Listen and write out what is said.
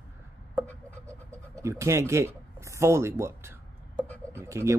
You can't get fully whooped. You can get